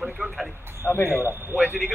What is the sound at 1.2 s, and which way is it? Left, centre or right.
Speech, right.